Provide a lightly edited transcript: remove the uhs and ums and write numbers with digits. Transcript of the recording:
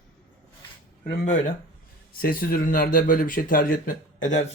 Ürün böyle. Sessiz ürünlerde böyle bir şey tercih edersiniz.